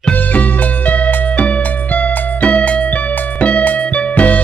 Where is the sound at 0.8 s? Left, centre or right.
Left.